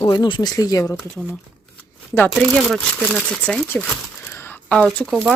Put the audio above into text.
Ой, ну, в смысле євро тут воно. Да, 3 євро 14 центів. А оцю ковбасу.